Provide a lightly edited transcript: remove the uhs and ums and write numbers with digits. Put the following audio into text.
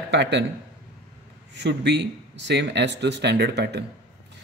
Pattern should be same as the standard pattern.